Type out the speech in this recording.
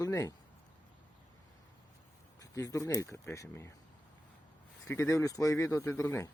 Дурний. Якийсь дурний пише мені. Скільки дивлюсь твоє відео, ти дурний.